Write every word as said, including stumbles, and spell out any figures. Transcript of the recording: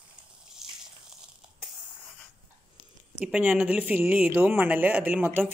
ഇപ്പം ഞാനതിൽ ഫില്ല് ചെയ്തു മണൽ, അതിൽ മൊത്തം.